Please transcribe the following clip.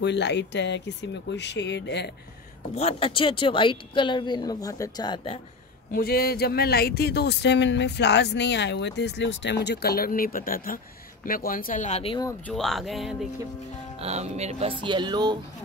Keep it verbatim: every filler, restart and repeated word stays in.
कोई लाइट है, किसी में कोई शेड है। तो बहुत अच्छे अच्छे वाइट कलर भी इनमें बहुत अच्छा आता है। मुझे जब मैं लाई थी तो उस टाइम इनमें फ्लावर्स नहीं आए हुए थे, इसलिए उस टाइम मुझे कलर नहीं पता था मैं कौन सा ला रही हूँ। अब जो आ गए हैं देखिए, मेरे पास येलो।